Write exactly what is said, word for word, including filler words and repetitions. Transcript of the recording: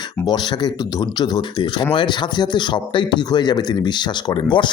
বর্ষাকে একটু ধৈর্য ধরতে, সময়ের সাথে সাথে সবটাই ঠিক হয়ে যাবে তিনি বিশ্বাস করেন। বর্ষা।